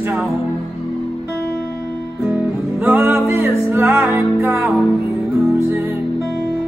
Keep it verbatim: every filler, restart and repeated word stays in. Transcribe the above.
Stone. Love is like our music.